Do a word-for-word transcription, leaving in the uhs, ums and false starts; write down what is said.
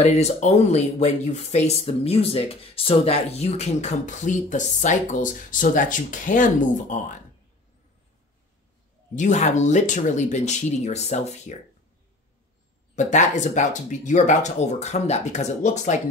But it is only when you face the music so that you can complete the cycles so that you can move on. You have literally been cheating yourself here. But that is about to be, you're about to overcome that because it looks like